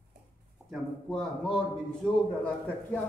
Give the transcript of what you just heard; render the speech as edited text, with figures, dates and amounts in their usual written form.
Siamo qua morbidi sopra, la attacchiamo.